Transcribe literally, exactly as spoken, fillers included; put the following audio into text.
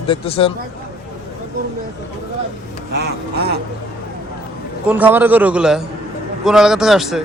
দেখতেছেন কোন খামারে গরু ওগুলা, কোন এলাকা থেকে আসছে?